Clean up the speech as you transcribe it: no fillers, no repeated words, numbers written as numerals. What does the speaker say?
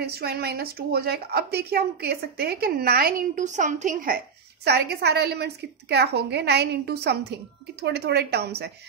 Raise to n minus 2 हो जाएगा। अब देखिए हम कह सकते हैं कि 9 इंटू समथिंग है, सारे के सारे एलिमेंट्स क्या होंगे 9 इंटू समथिंग, कि थोड़े थोड़े टर्म्स है।